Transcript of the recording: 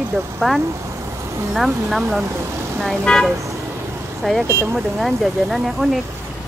Depan 66 Laundry. Nah ini nih guys, saya ketemu dengan jajanan yang unik.